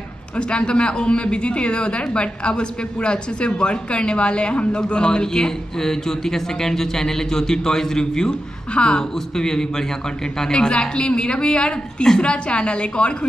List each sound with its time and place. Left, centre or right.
0.4 s speech: left